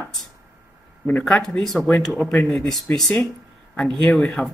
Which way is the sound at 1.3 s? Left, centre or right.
Centre.